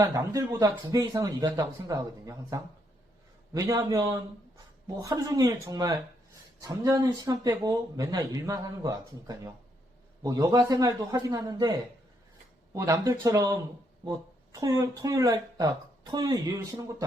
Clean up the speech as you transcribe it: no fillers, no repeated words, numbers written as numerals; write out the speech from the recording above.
남들보다 2배 이상은 일한다고 생각하거든요, 항상. 왜냐하면 뭐 하루 종일 정말 잠자는 시간 빼고 맨날 일만 하는 것 같으니까요. 뭐 여가 생활도 하긴 하는데 뭐 남들처럼 뭐 토요일 날, 토요일, 일요일 쉬는 것도